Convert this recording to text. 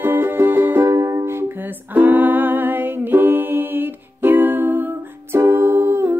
'Cause I need you to.